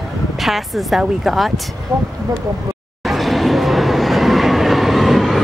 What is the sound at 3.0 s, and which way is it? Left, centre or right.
Vehicle, centre.